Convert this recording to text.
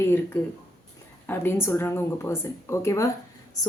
இருக்குது அப்படின்னு சொல்கிறாங்க உங்கள் பர்சன். ஓகேவா? ஸோ.